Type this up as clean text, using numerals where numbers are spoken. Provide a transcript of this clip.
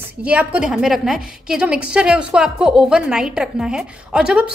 ये आपको ध्यान में रखना है कि जो मिक्सचर है उसको आपको ओवरनाइट रखना है और जब आप